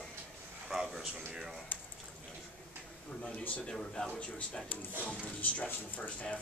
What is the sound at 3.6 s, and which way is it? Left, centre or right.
Speech, centre.